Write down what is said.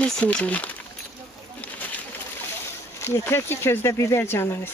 Bilirsin canım. Yeter ki közde biber canını.